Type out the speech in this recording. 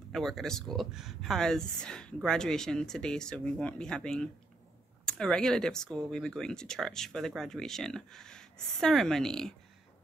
I work at a school, has graduation today, so we won't be having a regular day of school. We'll be going to church for the graduation ceremony.